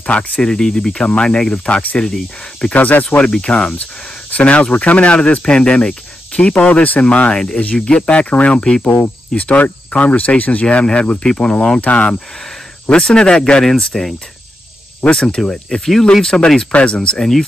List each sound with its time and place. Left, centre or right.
0.0 s speech: left
0.4 s speech: centre
1.5 s speech: left
3.3 s speech: centre
6.7 s speech: left
13.0 s speech: centre
15.1 s speech: centre
17.2 s speech: centre